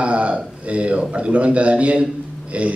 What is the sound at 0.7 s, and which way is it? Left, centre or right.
A man's voice, right.